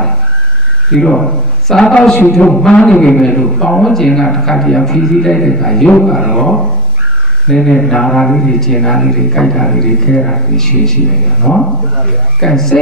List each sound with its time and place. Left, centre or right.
0.9 s a man's voice: centre
7.5 s mantra: centre
7.9 s a man's voice: centre